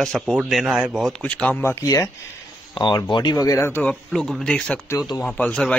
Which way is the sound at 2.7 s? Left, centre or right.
Left.